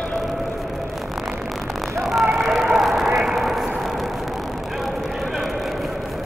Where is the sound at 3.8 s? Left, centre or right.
Centre.